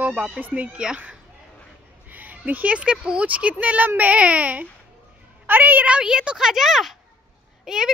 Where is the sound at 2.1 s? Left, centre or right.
Right.